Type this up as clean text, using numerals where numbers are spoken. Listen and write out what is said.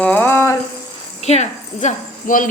Ball खेळा जा, ball.